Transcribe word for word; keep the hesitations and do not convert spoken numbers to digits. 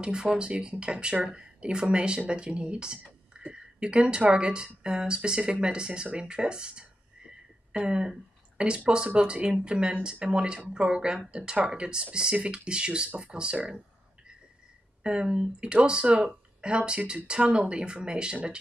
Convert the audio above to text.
Form so you can capture the information that you need. You can target uh, specific medicines of interest, um, and it's possible to implement a monitoring program that targets specific issues of concern. Um, it also helps you to tunnel the information that